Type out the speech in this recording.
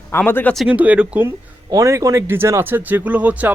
আমাদের কাছে কিন্তু এরকম অনেক অনেক ডিজাইন আছে যেগুলো হচ্ছে।